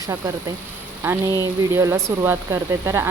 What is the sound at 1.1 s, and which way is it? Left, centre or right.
Speech, centre.